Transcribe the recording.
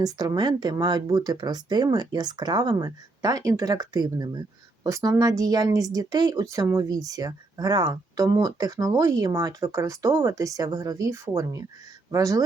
Інструменти мають бути простими, яскравими та інтерактивними. Основна діяльність дітей у цьому віці – гра, тому технології мають використовуватися в ігровій формі. Важливо.